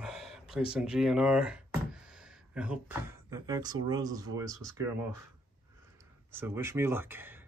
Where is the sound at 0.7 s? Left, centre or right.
Centre.